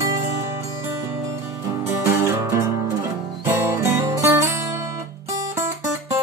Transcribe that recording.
(no speech)